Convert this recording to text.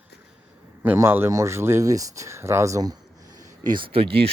Ми мали можливість разом із тоді.